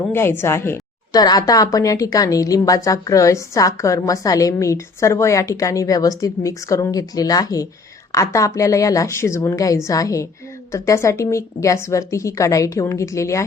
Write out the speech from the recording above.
घ्यायचं आहे. तर आता आपण या ठिकाणी लिंबाचा क्रश, साखर, मसाले, मीठ सर्व या ठिकाणी व्यवस्थित मिक्स करून घेतलेलं आहे. आता आपल्याला याला शिजवून घ्यायचं आहे. तर त्यासाठी मी गॅसवरती ही कढाई ठेवून घेतलेली आहे.